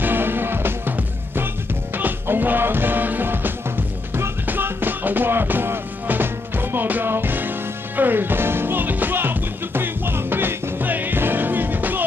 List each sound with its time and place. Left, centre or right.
0.0 s music: right